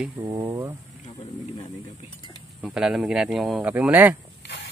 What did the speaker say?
Oo. Papalamigin natin yung kape. Palalamigin natin yung kape muna eh.